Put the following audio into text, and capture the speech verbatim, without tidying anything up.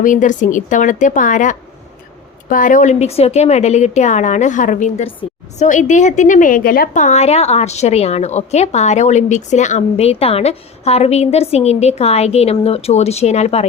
ഹർവീന്ദർ സിംഗ് ഇത്തവണത്തെ para para ഒളിമ്പിക്സിലൊക്കെ medal കിട്ടിയ ആളാണ് ഹർവീന്ദർ സിംഗ്. സോ ഇദ്ദേഹത്തിന്റെ മേഖല പാരാ ആർച്ചറിയാണ്. ഓക്കെ, പാരാ ഒളിമ്പിക്സിലെ അമ്പെയ്ത്താണ് ഹർവീന്ദർ സിംഗിന്റെ കായിക ഇനം എന്ന് ചോദിച്ചു കഴിഞ്ഞാൽ പറയും.